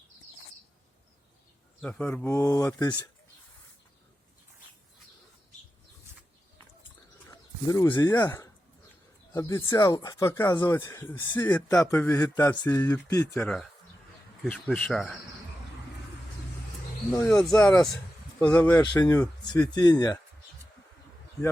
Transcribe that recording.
Зафарбовуватись. Друзі, я обіцяв показувати всі етапи вегетації Юпітера кишмиша. Ну і от зараз по завершенню цвітіння.